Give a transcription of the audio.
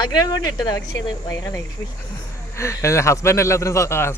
ആഗ്രഹം കൊണ്ട് ഇട്ടതാ, പക്ഷേ ഇത് വൈറലായി പോയി. ഹസ്ബൻഡ് എല്ലാത്തിനും.